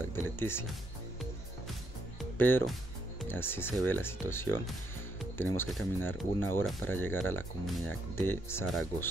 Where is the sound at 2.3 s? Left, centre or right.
Centre.